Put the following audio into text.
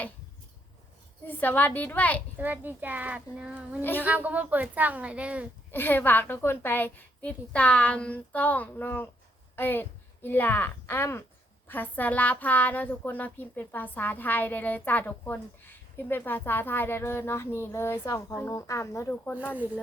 สวัสดีด้วย สวัสดีจ้าพี่น้องวันนี้น้องอ้ำก็มาเปิดช่องเลยเด้อ ฝากทุกคนไปติดตามต้องน้องเอยอิลาอ้ำภาษาลาพาเนาะทุกคนเนาะพิมพ์เป็นภาษาไทยได้เลยจ้าทุกคน พิมพ์เป็นภาษาไทยได้เลยเนาะนี่เลยช่องของน้องอ้ำเนาะทุกคนเนาะนี่เล